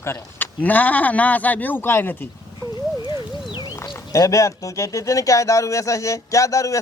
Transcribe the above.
કરે. ના ના સાહેબ, એવું કાંઈ નથી. એ બેન, તું કહેતી હતી ને કે આ દારૂ વેચાય છે, ક્યાં દારૂ?